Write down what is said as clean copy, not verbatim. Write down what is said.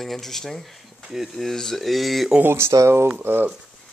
Interesting. It is a old style.